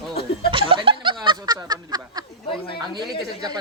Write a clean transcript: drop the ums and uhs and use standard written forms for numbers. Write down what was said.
Oo. Ganyan ang mga suot sa ano, di ba? Ang hilig kasi sa Japan.